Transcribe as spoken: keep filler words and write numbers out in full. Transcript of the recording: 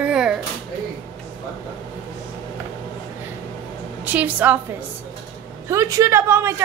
Chief's office. Who chewed up all my